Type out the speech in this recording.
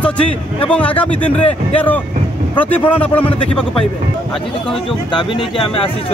ଅଛି ଏବଂ ଆଗାମୀ ଦିନରେ ଏହାର ପ୍ରତିଫଳନ ଆପଣମାନେ ଦେଖିବାକୁ ପାଇବେ। ଆଜି ଦେଖନ୍ତୁ, ଯେଉଁ ଦାବି ନେଇକି ଆମେ ଆସିଛୁ।